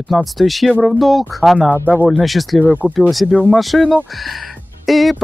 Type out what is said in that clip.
15 тысяч евро в долг. Она, довольно счастливая, купила себе в машину и